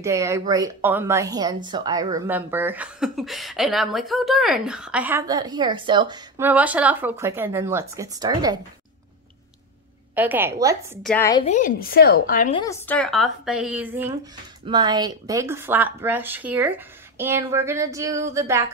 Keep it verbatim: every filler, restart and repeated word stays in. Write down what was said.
Day I write on my hand so I remember. And I'm like, oh darn, I have that here. So I'm gonna wash it off real quick and then let's get started. Okay, let's dive in. So I'm gonna start off by using my big flat brush here, and we're gonna do the back.